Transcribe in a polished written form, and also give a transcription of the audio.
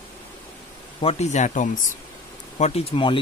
What is atoms? What is molecule?